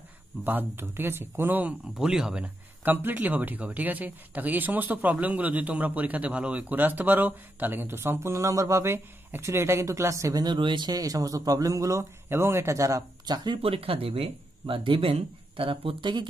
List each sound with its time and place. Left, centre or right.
0.4 s speech: right
2.0 s speech: centre
2.8 s speech: right
10.4 s speech: right
10.9 s speech: right
14.8 s speech: right